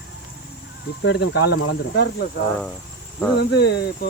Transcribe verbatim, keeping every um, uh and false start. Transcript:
இப்போ எடுத்து காலைல மலர்ந்துடும். இருக்குல்ல சார், இது வந்து இப்போ.